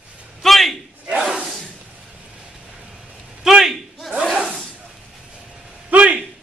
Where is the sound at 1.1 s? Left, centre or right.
Right.